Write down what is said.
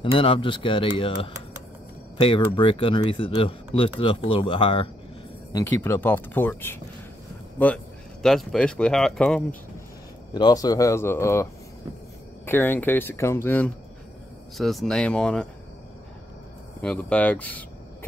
And then I've just got a paver brick underneath it to lift it up a little bit higher and keep it up off the porch. But that's basically how it comes. It also has a carrying case that comes in. It says the name on it. You know, the bag's